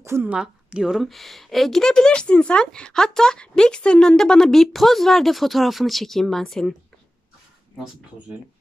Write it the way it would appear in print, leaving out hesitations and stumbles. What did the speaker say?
Dokunma diyorum. Gidebilirsin sen. Hatta bilgisayarın önünde bana bir poz ver de fotoğrafını çekeyim ben senin. Nasıl poz vereyim?